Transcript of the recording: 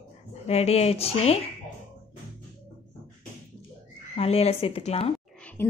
Ready ஆயிடுச்சு. மல்லி இலை சேர்த்துக்கலாம்.